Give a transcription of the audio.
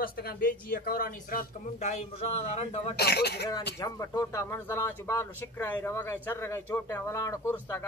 بستگاں بیجی ء کورانی سراتک منڈائی مژان رنڈ وڈا بوجھ رگانی جھمب ٹوٹا منزلاں چو بال شکرائے روگئے چرگئے چوٹیں ولانڈ کرستا۔